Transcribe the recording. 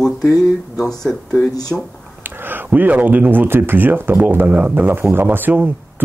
Nouveautés dans cette édition? Oui, alors des nouveautés plusieurs. D'abord dans la programmation.